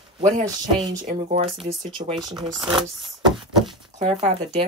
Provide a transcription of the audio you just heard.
What has changed in regards to this situation here, Source? Clarify the death.